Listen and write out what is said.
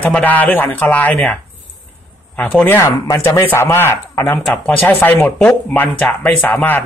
ธรรมดาหรือถ่านอัลคาไลน์เนี่ย พวกนี้มันจะไม่สามารถเอานำกลับพอใช้ไฟหมดปุ๊บมันจะไม่สามารถ